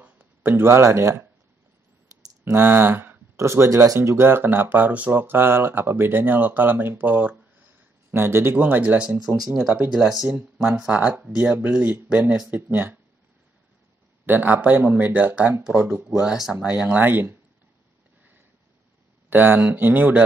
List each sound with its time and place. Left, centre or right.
0.0 s speech: right
2.6 s speech: right
3.3 s speech: right
5.2 s speech: right
8.1 s speech: right; by 9.2 s centre
9.8 s speech: centre
10.8 s speech: centre
14.2 s speech: right
16.2 s speech: centre
16.9 s speech: right
19.2 s speech: right